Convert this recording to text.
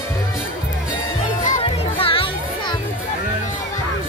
Buy some.